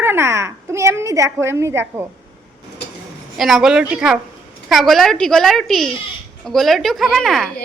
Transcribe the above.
না, তুমি এমনি দেখো, এমনি দেখো। এ না, গোলা রুটি খাও, খাও গোলা রুটি, গোলা রুটি, গোলা রুটিও খাবা না?